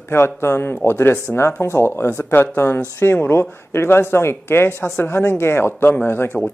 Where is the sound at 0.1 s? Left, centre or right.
Left.